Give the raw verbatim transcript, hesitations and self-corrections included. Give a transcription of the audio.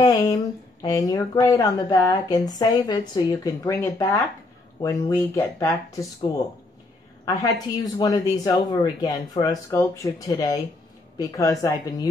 Name and your grade on the back and save it so you can bring it back when we get back to school. I had to use one of these over again for a sculpture today because I've been